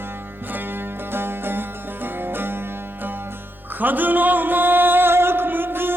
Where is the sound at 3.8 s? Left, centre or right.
Right.